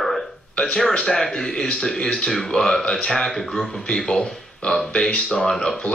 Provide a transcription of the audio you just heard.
A terrorist act is to attack a group of people based on a political.